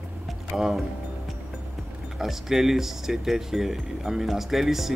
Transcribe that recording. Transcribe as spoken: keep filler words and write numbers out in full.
Um, as clearly stated here, I mean as clearly seen.